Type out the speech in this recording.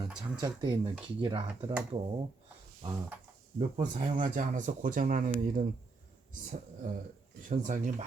장착되어 있는 기기라 하더라도 몇 번 사용하지 않아서 고장나는 이런 현상이.